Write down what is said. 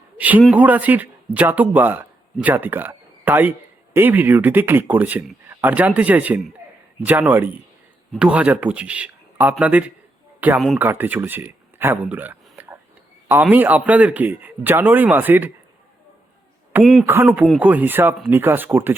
সিংহ রাশির জাতক বা জাতিকা, তাই এই ভিডিওটিতে ক্লিক করেছেন আর জানতে চাইছেন জানুয়ারি 2025 আপনাদের কেমন কাটতে চলেছে। হ্যাঁ বন্ধুরা, আমি আপনাদেরকে জানুয়ারি মাসের পুঙ্খানুপুঙ্খ হিসাব নিকাশ করতে।